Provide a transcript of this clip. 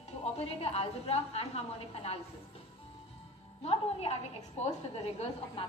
To operator algebra and harmonic analysis. Not only are we exposed to the rigors of